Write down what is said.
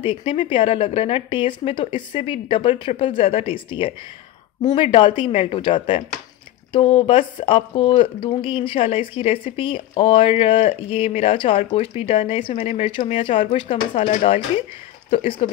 देखने में प्यारा लग रहा है ना, टेस्ट में तो इससे भी डबल ट्रिपल ज़्यादा टेस्टी है, मुंह में डालते ही मेल्ट हो जाता है। तो बस आपको दूंगी इंशाल्लाह इसकी रेसिपी। और ये मेरा अचार गोश्त भी डन है, इसमें मैंने मिर्चों में अचार गोश्त का मसाला डाल के तो इसको भी।